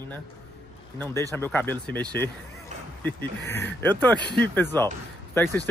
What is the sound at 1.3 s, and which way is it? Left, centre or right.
Speech, centre.